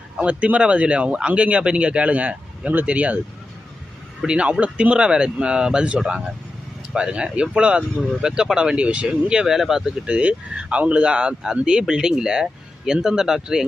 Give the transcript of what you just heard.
அவங்க திமிரா பதில் சொல்லி, அவங்க அங்கங்கே போய் நீங்கள் கேளுங்க, எங்களுக்கு தெரியாது இப்படின்னு அவ்வளோ திமிரா வேலை பதில் சொல்கிறாங்க. பாருங்கள், எவ்வளோ அது வெக்கப்பட வேண்டிய விஷயம். இங்கே வேலை பார்த்துக்கிட்டு அவங்களுக்கு அந்த பில்டிங்கில் எந்தெந்த டாக்டர்.